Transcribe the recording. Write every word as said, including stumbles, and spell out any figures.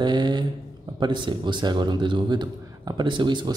Até aparecer, você agora é um desenvolvedor. Apareceu isso, você